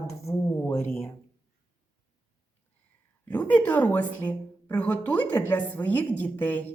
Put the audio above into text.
Дворі. Любі дорослі, приготуйте для своїх дітей.